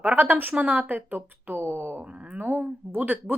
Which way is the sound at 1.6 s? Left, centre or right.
Right.